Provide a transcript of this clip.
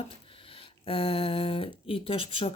I też przy